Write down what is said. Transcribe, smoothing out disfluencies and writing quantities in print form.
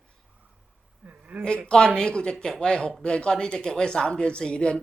ไอ้ก้อนนี้กูจะเก็บไว้6 เดือน ก้อนนี้จะเก็บไว้3 เดือน4 เดือน